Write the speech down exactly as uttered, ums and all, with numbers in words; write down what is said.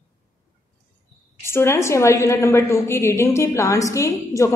Students, ये हमारी unit number two की रीडिंग थी प्लांट्स की, जो।